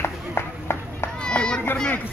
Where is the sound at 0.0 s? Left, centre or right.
Left.